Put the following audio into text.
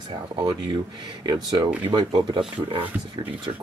have on you, and so you might bump it up to an axe if your needs are